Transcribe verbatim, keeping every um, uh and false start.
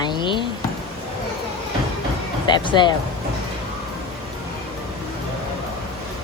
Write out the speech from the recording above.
แซ่บแซ่บ.